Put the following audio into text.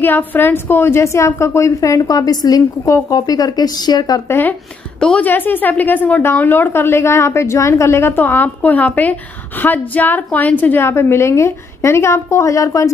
कि आप फ्रेंड्स को, जैसे आपका कोई भी फ्रेंड को आप इस लिंक को कॉपी करके शेयर करते हैं तो वो जैसे इस एप्लीकेशन को डाउनलोड कर लेगा, यहाँ पे ज्वाइन कर लेगा, तो आपको यहाँ पे 1000 कॉइन्स जो यहाँ पे मिलेंगे, यानी कि आपको 1000 कॉइन्स।